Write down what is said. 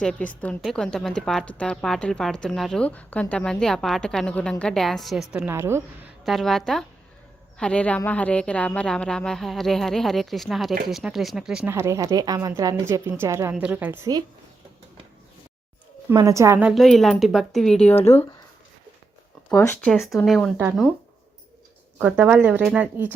చేపిస్తుంటే కొంతమంది పాటలు పాడుతున్నారు, కొంతమంది ఆ పాటకు అనుగుణంగా డ్యాన్స్ చేస్తున్నారు. తర్వాత హరే రామ హరే రామ రామ రామ హరే హరే, హరే కృష్ణ హరే కృష్ణ కృష్ణ కృష్ణ హరే హరే ఆ మంత్రాన్ని జపించారు అందరూ కలిసి. మన ఛానల్లో ఇలాంటి భక్తి వీడియోలు పోస్ట్ చేస్తూనే ఉంటాను. కొత్త వాళ్ళు ఎవరైనా ఈ